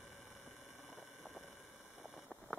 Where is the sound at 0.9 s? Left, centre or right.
Centre.